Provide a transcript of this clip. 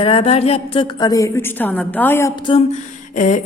Beraber yaptık. Araya 3 tane daha yaptım.